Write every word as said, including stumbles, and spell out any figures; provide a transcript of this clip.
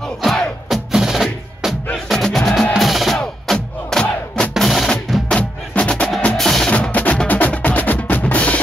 (no speech)